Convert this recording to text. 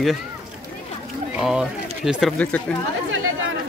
और इस तरफ देख सकते हैं।